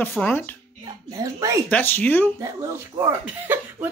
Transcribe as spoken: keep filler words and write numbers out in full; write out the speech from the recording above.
The front? That's me. That's you? That little squirt. With